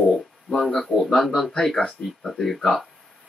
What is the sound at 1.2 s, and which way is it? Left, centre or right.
Speech, centre.